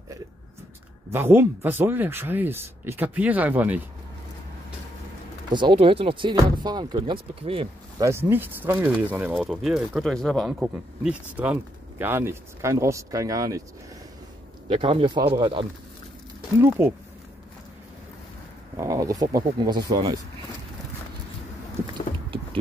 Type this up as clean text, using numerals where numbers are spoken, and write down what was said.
Warum? Was soll der Scheiß? Ich kapiere einfach nicht. Das Auto hätte noch 10 Jahre fahren können, ganz bequem. Da ist nichts dran gewesen an dem Auto. Hier, ihr könnt euch selber angucken. Nichts dran, gar nichts. Kein Rost, kein gar nichts. Der kam hier fahrbereit an. Lupo. Ja, sofort mal gucken, was das für einer ist.